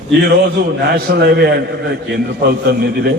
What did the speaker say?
ఈ రోజు national highway అంటే కేంద్ర ప్రభుత్వం నిధులే.